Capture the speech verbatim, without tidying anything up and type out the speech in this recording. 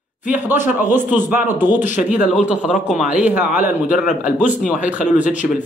في حداشر أغسطس بعد الضغوط الشديدة اللي قلت لحضراتكم عليها على المدرب البوسني وحيد خليلوزيتش.